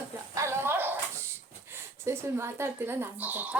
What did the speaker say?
So ಮಾತಾಡ್ತಿಲ್ಲ, ನಾನು ಮಾತಾಡ್ತೀನಿ.